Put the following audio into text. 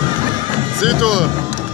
Zito.